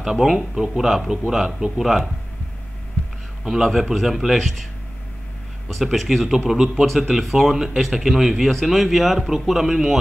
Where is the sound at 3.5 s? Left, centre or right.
Centre.